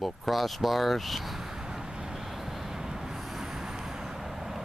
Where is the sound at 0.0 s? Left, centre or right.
Centre.